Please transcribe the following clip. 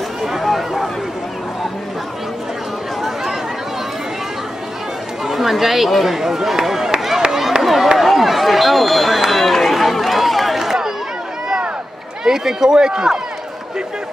Come on, Jake. Oh. Ethan Kowicki.